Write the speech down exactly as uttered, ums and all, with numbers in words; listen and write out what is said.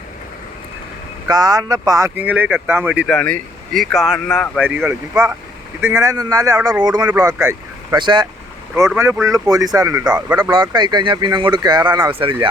കാറിന്റെ പാർക്കിങ്ങിലേക്ക് എത്താൻ വേണ്ടിയിട്ടാണ് ഈ കാണുന്ന വരികൾ. ഇപ്പോൾ ഇതിങ്ങനെ നിന്നാൽ അവിടെ റോഡ് മേലെ ബ്ലോക്കായി. പക്ഷേ റോഡ് മേലെ ഫുള്ള് പോലീസുകാരുണ്ട് കേട്ടോ. ഇവിടെ ബ്ലോക്കായി കഴിഞ്ഞാൽ പിന്നെ അങ്ങോട്ട് കയറാൻ അവസരമില്ല.